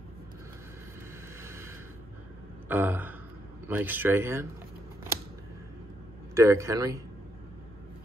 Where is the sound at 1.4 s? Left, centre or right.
Centre.